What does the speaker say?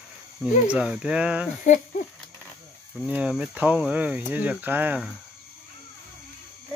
Niam ntxawm thiab kuv niag me thaub hiab zia qaib.